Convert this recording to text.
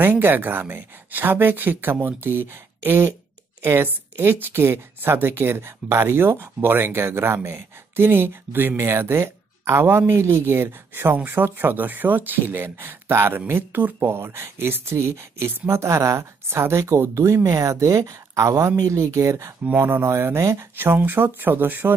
বরেঙ্গা গ্রামে। সাবেক শিক্ষামন্ত্রী ASHK সাদেকের বাড়িও বরেঙ্গা গ্রামে। তিনি দুই মেয়াদে আওয়ামী লীগের সংসদ সদস্য ছিলেন। তার মৃত্যুর পর স্ত্রী ইসমাত আরা সাদেকও দুই মেয়াদে আওয়ামী লীগের মনোনয়নে সংসদ সদস্য।